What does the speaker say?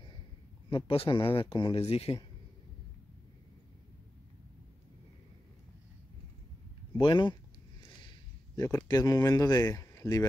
No pasa nada, como les dije. Bueno, yo creo que es momento de liberar.